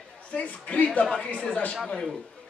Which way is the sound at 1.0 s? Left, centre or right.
Left.